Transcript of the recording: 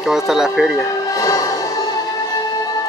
¿Cómo está la feria?